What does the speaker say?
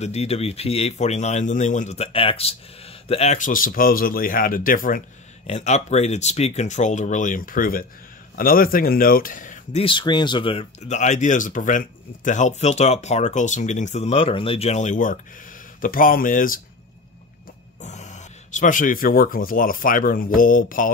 The DWP 849, then they went with the X. The X was supposedly had a different and upgraded speed control to really improve it. Another thing to note, these screens are the idea is to help filter out particles from getting through the motor, and they generally work. The problem is, especially if you're working with a lot of fiber and wool,